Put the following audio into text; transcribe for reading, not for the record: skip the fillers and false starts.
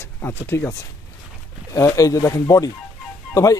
আচ্ছা ঠিক আছে, এই যে দেখেন বডি। তো ভাই।